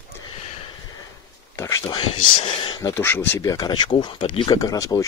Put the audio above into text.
Так что натушил себе окорочков, подливка как раз получилась.